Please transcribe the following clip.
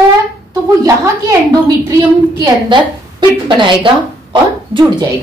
तो वो यहाँ के एंडोमेट्रियम के अंदर पिट बनाएगा और जुड़ जाएगा।